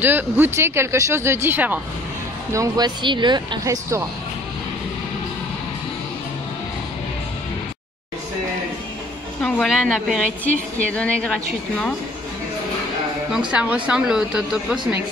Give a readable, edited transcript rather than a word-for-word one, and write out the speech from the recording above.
De goûter quelque chose de différent. Donc voici le restaurant. Donc voilà un apéritif qui est donné gratuitement. Donc ça ressemble au Totopos